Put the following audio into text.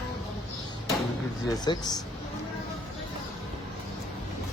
Suzuki GSX.